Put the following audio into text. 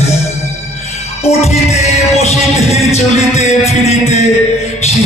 উঠিতে বসিতে চলিতে ফিরিতে।